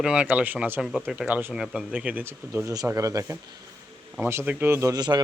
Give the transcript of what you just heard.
পরিমাণে কালেকশন আছে, আমি প্রত্যেকটা কালেকশন আপনাদের দেখিয়ে দিচ্ছি, একটু ধৈর্য সহকারে দেখেন, আমার সাথে একটু ধৈর্য সহকারে।